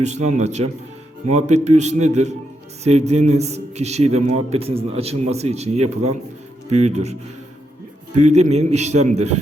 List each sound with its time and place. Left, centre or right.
0.0 s a man's voice: right
8.2 s a man's voice: right